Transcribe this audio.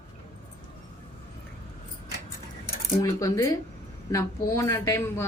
உங்களுக்கு வந்து நான் போன டைம்.